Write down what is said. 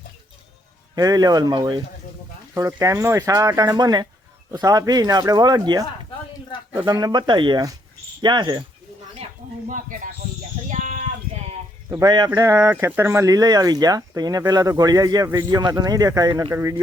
Heavy લેવલમાં હોય. થોડોક ટાઈમ ન હોય, સા અટાણે બને તો સા પીને આપણે વળગ ગયા તો તમને બતાવીએ ક્યાં છે. તો ભાઈ, આપણે ખેતરમાં લીલઈ આવી ગયા, તો એને પહેલાં તો ઘોડિયા ગયા. વિડીયોમાં તો નહીં દેખાય, નકર વિડીયો.